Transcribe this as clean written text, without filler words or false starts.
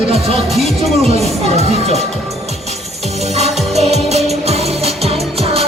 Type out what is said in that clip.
제가 저 뒤쪽으로 가겠습니다. 뒤쪽. 어깨를 활짝 펼쳐.